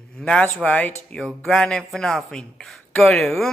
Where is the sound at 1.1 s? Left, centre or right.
Centre.